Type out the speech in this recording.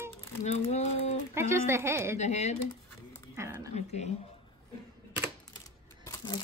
No. That's just the head. The head? I don't know. Okay.